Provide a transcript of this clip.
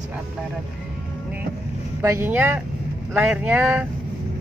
Lara. Ini bayinya lahirnya.